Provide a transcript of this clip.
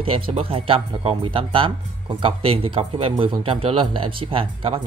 Thì em sẽ bớt 200 là còn 18.800. Còn cọc tiền thì cọc giúp em 10% trở lên là em ship hàng các bác.